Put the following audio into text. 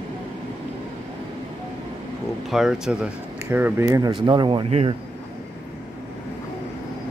Cool Pirates of the Caribbean. There's another one here.